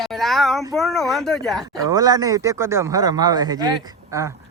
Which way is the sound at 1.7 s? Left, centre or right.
Centre.